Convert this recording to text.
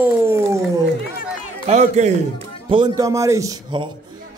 Ok, punto amarillo.